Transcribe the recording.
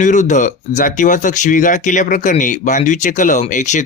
विरुद्ध जातीवाचक शिवीगाळ केल्याप्रकरणी भांदवीचे कलम 100.